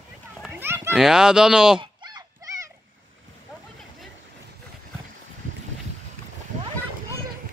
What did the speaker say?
Ja, dan nog.